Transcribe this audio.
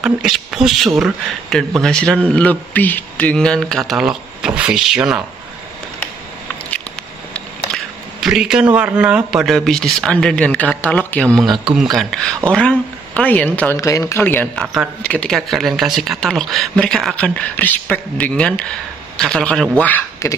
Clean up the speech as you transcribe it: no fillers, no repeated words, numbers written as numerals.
Exposure dan penghasilan lebih dengan katalog profesional. Berikan warna pada bisnis Anda dengan katalog yang mengagumkan. Orang klien, calon klien kalian akan, ketika kalian kasih katalog, mereka akan respect dengan katalog kalian. Wah, ketika